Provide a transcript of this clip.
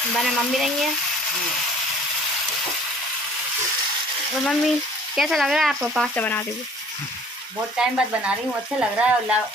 बना मम्मी रही है। और मम्मी कैसा लग रहा है आपको पास्ता बनाते हुए? बहुत टाइम बाद बना रही हूँ, अच्छा लग रहा है। और।